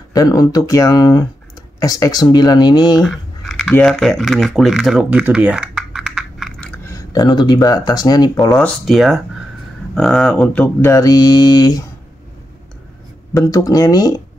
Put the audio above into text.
Dan untuk yang SX9 ini dia kayak gini, kulit jeruk gitu dia. Dan untuk di atasnya nih polos dia. Untuk dari bentuknya nih.